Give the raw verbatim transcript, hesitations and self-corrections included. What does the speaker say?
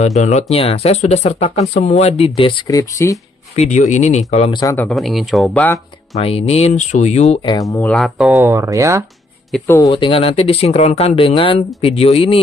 Downloadnya. Saya sudah sertakan semua di deskripsi video ini nih. Kalau misalkan teman-teman ingin coba mainin Suyu emulator ya. Itu tinggal nanti disinkronkan dengan video ini.